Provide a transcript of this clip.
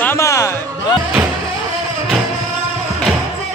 మామా.